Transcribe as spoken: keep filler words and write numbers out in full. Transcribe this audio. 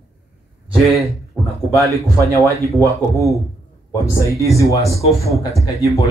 Je, unakubali kufanya wajibu wako huu wa msaidizi wa askofu katika jimbo?